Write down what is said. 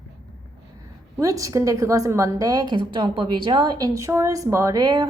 Which 근데 그것은 뭔데? 계속적 용법이죠. Ensures 뭐를?